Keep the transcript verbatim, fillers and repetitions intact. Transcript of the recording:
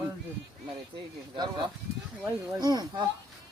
మరి చెయ్యి.